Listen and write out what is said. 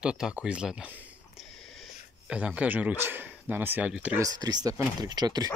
To tako izgleda. E da vam kažem, vruće. Danas javljaju 33 stepena, 34.